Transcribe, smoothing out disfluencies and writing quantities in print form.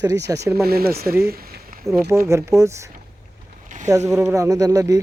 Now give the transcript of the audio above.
शासनमान्य nursery, रोपं घरपोच, त्याचबरोबर अनुदानला बिल.